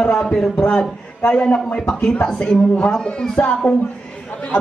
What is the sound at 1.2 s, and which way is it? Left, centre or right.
Speech, left.